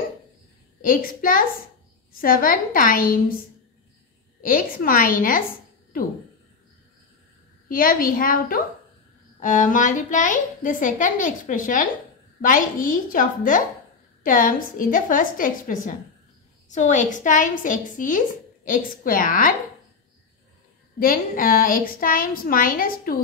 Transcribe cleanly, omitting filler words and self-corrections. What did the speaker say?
X plus 7 times x minus 2. Here we have to multiply the second expression by each of the terms in the first expression. So x times x is x squared. Then x times minus 2.